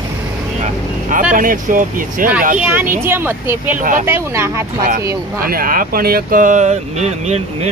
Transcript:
આ પણ એક શો પીસ છે. હા, એ આની જેમ જ તે પેલું બતાવ્યું ને, આ હાથમાં છે એવું. અને આ પણ એક મીણ.